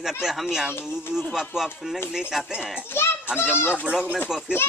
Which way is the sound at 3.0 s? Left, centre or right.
Left.